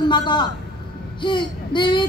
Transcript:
마다 내외.